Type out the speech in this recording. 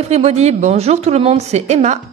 Everybody, bonjour tout le monde, c'est Emma.